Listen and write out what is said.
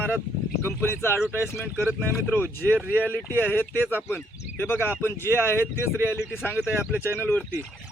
कंपनीचं ॲडव्हर्टाइजमेंट करत नाही मित्र. जे रियालिटी आहे तेच आपण, हे बघा, आपण जे आहे तेच रियालिटी सांगत आहे आपल्या चॅनलवरती.